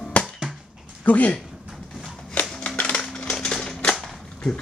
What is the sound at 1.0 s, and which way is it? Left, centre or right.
Speech, left.